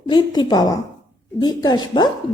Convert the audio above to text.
বৃদ্ধি পাওয়া, বিকাশ বা।